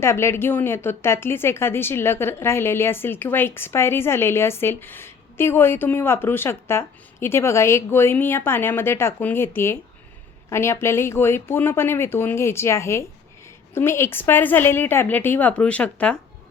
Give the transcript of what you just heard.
Tablet घेऊन येतो त्यातलीच एखादी शिल्लक राहिलेली असेल किंवा एक्सपायरी झालेली असेल ती गोळी तुम्ही वापरू शकता. इथे बघा, एक गोळी मी या पाण्यामध्ये टाकून घेते आणि आपल्याला ही गोळी पूर्णपणे वितळून घ्यायची आहे. तुम्ही एक्सपायर झालेली टॅबलेटही वापरू शकता.